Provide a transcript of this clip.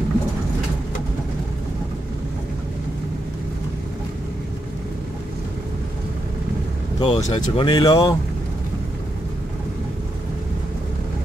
Todo se ha hecho con hilo.